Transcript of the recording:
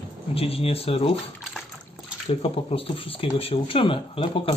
w dziedzinie serów, tylko po prostu wszystkiego się uczymy, ale pokazuję.